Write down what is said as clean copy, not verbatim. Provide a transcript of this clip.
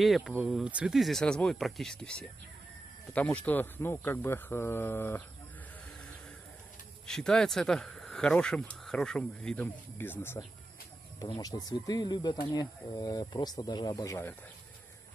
Цветы здесь разводят практически все. Потому что, ну, как бы, считается это хорошим, хорошим видом бизнеса. Потому что цветы любят они, просто даже обожают.